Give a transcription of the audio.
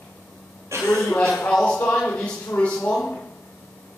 Here you have Palestine with East Jerusalem.